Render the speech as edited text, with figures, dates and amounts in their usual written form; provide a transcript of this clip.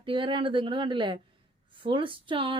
വെയറാണ്. നിങ്ങൾ കണ്ടില്ലേ, full stone.